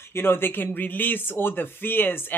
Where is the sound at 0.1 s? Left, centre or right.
Left.